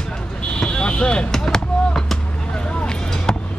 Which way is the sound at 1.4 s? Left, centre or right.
Centre.